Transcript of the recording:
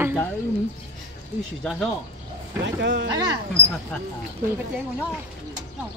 Chả ư chỉ ra sao?